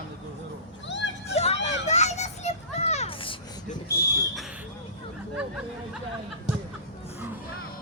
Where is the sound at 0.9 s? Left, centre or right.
Left.